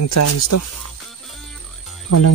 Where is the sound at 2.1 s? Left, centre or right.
Left.